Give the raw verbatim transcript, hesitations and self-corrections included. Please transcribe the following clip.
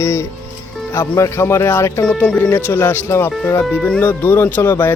আপনার খামারে আরেকটা নতুন ভিডিও নিয়ে চলে আসলাম। আপনারা বিভিন্ন দূর অঞ্চলের বাইরে।